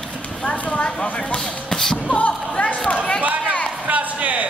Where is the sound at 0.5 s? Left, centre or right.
Left.